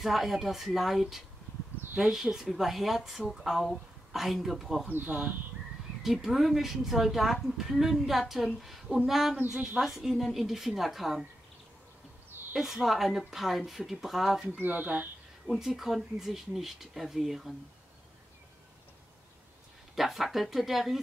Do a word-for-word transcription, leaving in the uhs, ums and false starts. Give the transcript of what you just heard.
Sah er das Leid, welches über Herzogau eingebrochen war. Die böhmischen Soldaten plünderten und nahmen sich, was ihnen in die Finger kam. Es war eine Pein für die braven Bürger, und sie konnten sich nicht erwehren. Da fackelte der Riese.